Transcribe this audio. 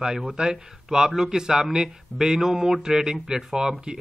होता है। तो आप लोग के सामने Binomo trading platform की